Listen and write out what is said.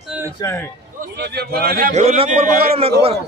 ऐसा है। हे नग पर बघा, नग पर.